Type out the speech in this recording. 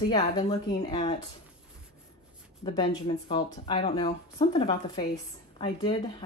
So yeah, I've been looking at the Benjamin sculpt. I don't know, something about the face. I